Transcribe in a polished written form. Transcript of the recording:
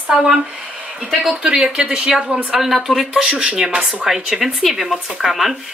Dostałam. I tego, który ja kiedyś jadłam z Alnatury, też już nie ma, słuchajcie, więc nie wiem, o co kaman.